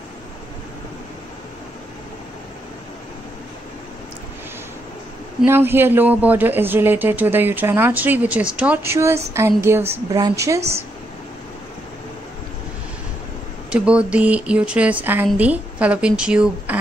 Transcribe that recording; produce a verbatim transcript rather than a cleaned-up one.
Now here lower border is related to the uterine artery, which is tortuous and gives branches to both the uterus and the fallopian tube.